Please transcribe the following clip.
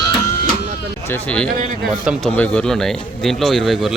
వచ్చేసి మొత్తం 90 గొర్రెలు ఉన్నాయి. దీంట్లో 20 గొర్రెలు.